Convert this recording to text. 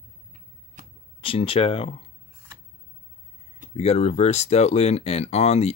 Chinchou. We got a reverse Stoutland, and on the